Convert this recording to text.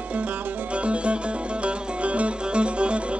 (no speech)